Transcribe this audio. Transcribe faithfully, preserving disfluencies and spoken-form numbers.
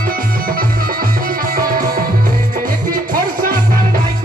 মেয়েটি ফর্সা তার নাই।